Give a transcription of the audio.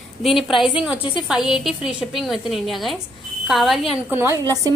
దీని ప్రైసింగ్ వచ్చేసి 580, free shipping within India guys. కావాలి అనుకున్న వాళ్ళు ఇలా.